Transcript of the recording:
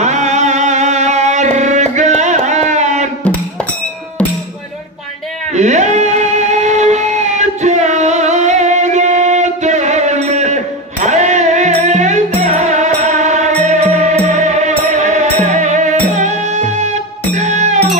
ಮಾರ್ಗ ಯಾವ ಜಗದಲ್ಲಿ.